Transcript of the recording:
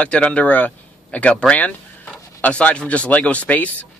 Under a brand, aside from just Lego Space.